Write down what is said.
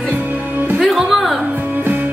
เฮ้ยเขามา